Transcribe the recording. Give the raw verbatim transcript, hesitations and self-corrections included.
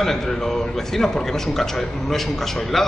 Entre los vecinos, porque no es un caso, no es un caso aislado.